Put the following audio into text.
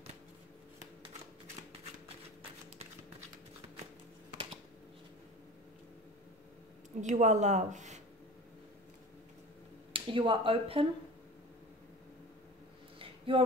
You are love. You are open. You are